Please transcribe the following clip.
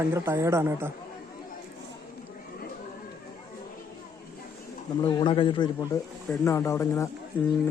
ഭയങ്കര ടയേർഡാണ് കേട്ടോ. നമ്മൾ ഊണ കഴിഞ്ഞിട്ട് ഇരിപ്പുണ്ട്. പെണ്ണാണ്ട് അവിടെ ഇങ്ങനെ.